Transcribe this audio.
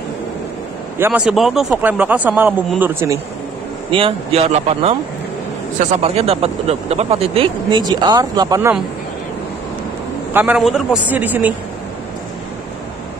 Ya masih bolong tuh fog lamp belakang sama lampu mundur di sini. Ini ya GR86. Sesa parkir dapat 4 titik. Ini GR86. Kamera mundur posisi di sini.